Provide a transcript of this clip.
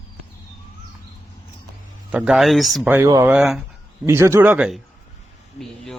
તો ગાઈસ, ભાઈઓ, હવે બીજો જોડો કઈ? બીજો.